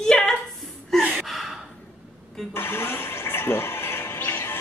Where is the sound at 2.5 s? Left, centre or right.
Left.